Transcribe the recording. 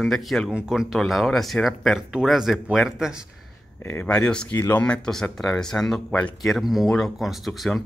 De aquí algún controlador, hacer aperturas de puertas, varios kilómetros atravesando cualquier muro, construcción.